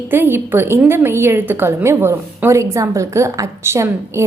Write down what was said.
இப்பு இந்த மெய் எழுத்துக்களுமே வரும். ஒரு எக்ஸாம்பிளுக்கு அச்சம்,